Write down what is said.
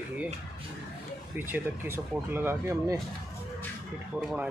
ये पीछे तक की सपोर्ट लगा के हमने फिट फोर बना।